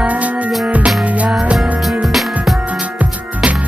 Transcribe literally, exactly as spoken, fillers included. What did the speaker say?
나의 이야기.